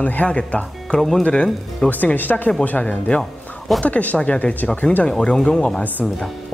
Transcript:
해야겠다, 그런 분들은 로스팅을 시작해 보셔야 되는데요. 어떻게 시작해야 될지가 굉장히 어려운 경우가 많습니다.